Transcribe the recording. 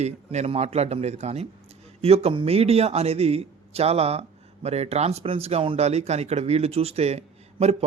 నేను మాట్లాడడం లేదు, కానీ ఈ యొక్క మీడియా అనేది చాలా మరి ట్రాన్స్పరెన్స్గా ఉండాలి. కానీ ఇక్కడ వీళ్ళు చూస్తే మరి.